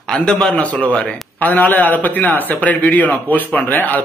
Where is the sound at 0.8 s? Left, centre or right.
Left.